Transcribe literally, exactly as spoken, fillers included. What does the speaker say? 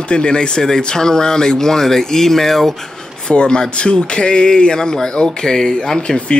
Then they said they turn around, they wanted an email for my two K, and I'm like, okay, I'm confused.